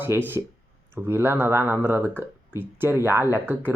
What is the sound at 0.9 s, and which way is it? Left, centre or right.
Speech, right.